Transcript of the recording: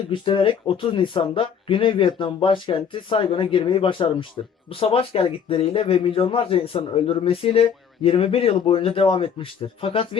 Güçlenerek 30 Nisan'da Güney Vietnam başkenti Saigon'a girmeyi başarmıştır. Bu savaş gelgitleriyle ve milyonlarca insanın öldürülmesiyle 21 yıl boyunca devam etmiştir. Fakat